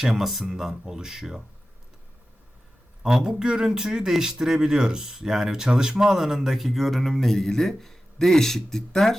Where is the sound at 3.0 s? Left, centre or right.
Centre.